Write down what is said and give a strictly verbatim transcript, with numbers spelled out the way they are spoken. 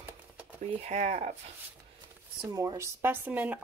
We have some more specimen.